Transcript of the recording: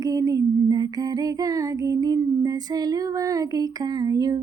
ನಿನ್ನ ಕರೆಗಾಗಿ ನಿನ್ನ ಸಲುವಾಗಿ ಕಾಯುವೆ.